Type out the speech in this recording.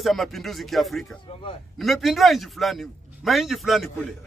Ya mapinduzi Kiafrika. Nimepindua nchi fulani, mainchi fulani kule.